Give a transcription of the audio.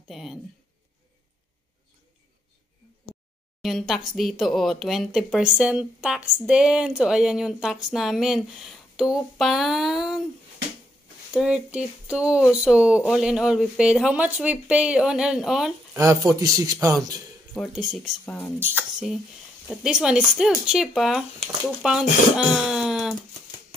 10. Yung tax dito, oh, 20% tax din. So, ayan yung tax namin. £2.32. So, all in all, we paid. How much we paid on and all? £46. £46. See? But this one is still cheap, ah. £2.